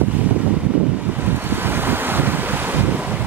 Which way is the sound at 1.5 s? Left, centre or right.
Right.